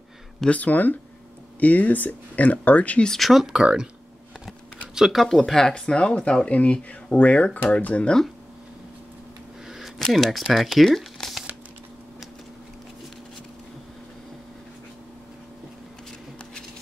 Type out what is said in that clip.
This one is an Archie's Trump card. So a couple of packs now without any rare cards in them. Okay, next pack here.